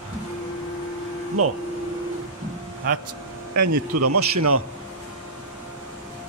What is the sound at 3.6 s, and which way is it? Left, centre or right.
Speech, right.